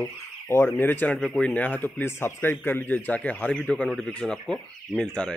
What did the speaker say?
और मेरे चैनल पे कोई नया है तो प्लीज़ सब्सक्राइब कर लीजिए, जाके हर वीडियो का नोटिफिकेशन आपको मिलता रहे।